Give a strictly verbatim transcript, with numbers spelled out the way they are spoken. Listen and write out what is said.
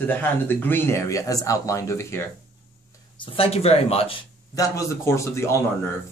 To the hand in the green area as outlined over here. So thank you very much. That was the course of the ulnar nerve.